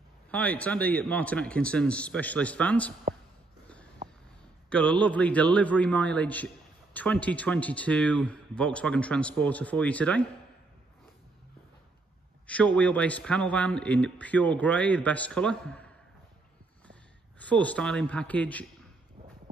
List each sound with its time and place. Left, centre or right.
0.3 s a man's voice: centre
4.0 s a sound: right
4.6 s a man's voice: centre
12.4 s a man's voice: centre
17.4 s a man's voice: centre